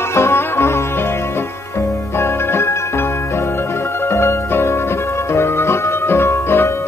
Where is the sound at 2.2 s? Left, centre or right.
Left.